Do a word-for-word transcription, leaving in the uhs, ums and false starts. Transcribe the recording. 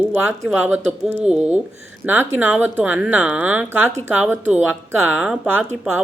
వాకి వావత్తు పువ్వు, నాకి నావత్తు అన్న, కాకి కావత్తు అక్క, పాకి.